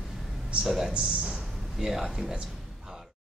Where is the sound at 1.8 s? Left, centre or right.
Centre.